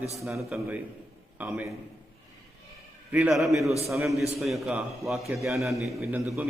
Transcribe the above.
ప్రార్థిస్తున్నాను తండ్రి, ఆమేన్. ప్రియులారా, మీరు సమయం తీసుకుని యొక్క వాక్య ధ్యానాన్ని విన్నందుకు.